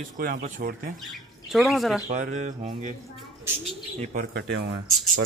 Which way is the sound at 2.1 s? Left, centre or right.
Right.